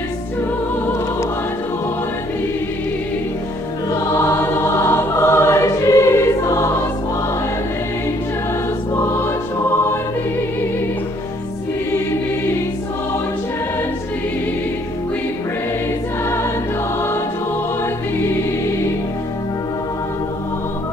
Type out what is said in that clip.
To adore thee. Lullaby, Jesus, while angels watch o'er thee. Sleeping so gently, we praise and adore thee.